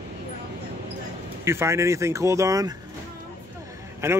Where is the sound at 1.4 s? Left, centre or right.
Centre.